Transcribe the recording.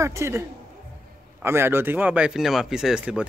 I mean, I don't think I buy for them a piece of sleep, but